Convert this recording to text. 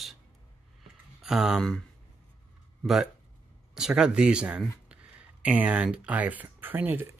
But so I got these in, and I've printed.